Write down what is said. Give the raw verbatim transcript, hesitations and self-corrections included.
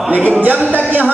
लेकिन जब तक यहाँ।